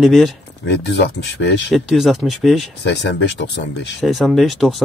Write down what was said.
1 765 765 85 95 85 90.